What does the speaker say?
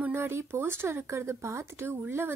முன்னாடி போஸ்டர் இருக்கிறத பார்த்துட்டு உள்ள.